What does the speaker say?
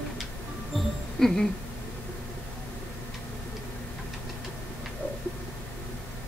Mm-hmm.